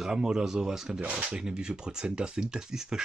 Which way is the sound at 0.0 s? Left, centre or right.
Centre.